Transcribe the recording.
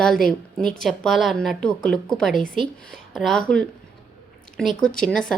దేవ్ నీకు చెప్పాలా అన్నట్టు ఒక లుక్కు పడేసి, రాహుల్ నీకు చిన్న.